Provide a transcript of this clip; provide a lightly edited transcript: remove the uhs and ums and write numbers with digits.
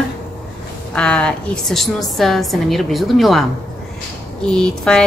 И всъщност се намира близо до Милано. И това е